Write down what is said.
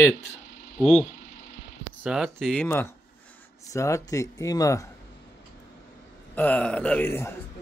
5 u sati ima, da vidim.